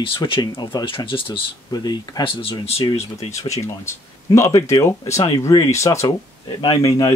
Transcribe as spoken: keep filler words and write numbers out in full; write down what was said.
Switching of those transistors where the capacitors are in series with the switching lines. Not a big deal, it's only really subtle. It may mean those